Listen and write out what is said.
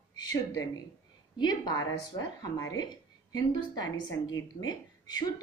शुद्ध नि। ये 12 स्वर हमारे हिंदुस्तानी संगीत में शुद्ध।